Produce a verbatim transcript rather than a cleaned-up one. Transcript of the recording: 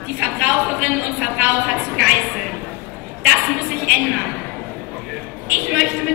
Die Verbraucherinnen und Verbraucher zu geißeln. Das muss sich ändern. Ich möchte mit